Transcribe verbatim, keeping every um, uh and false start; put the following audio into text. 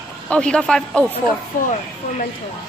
Oh, he got five. Oh, four. I got four. Four Mentos.